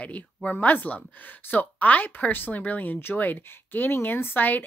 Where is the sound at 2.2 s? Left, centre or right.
Left.